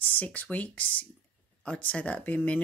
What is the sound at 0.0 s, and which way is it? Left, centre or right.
Speech, left.